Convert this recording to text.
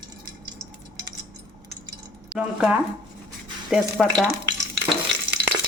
লঙ্কা, তেজপাতা।